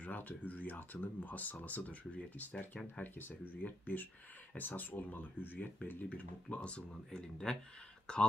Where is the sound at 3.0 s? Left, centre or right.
Left.